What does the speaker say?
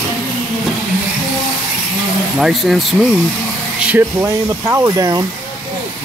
Nice and smooth. Chip laying the power down.